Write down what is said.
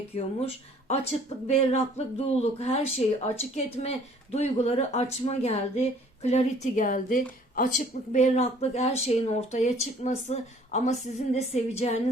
Gerekiyormuş. Açıklık, berraklık, duruluk, her şeyi açık etme, duyguları açma geldi. Clarity geldi. Açıklık, berraklık, her şeyin ortaya çıkması ama sizin de seveceğiniz.